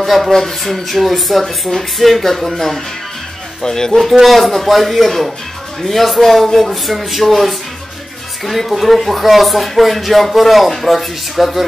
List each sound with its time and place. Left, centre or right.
0.0 s speech: centre
0.3 s speech: centre
0.6 s speech: centre
4.1 s speech: centre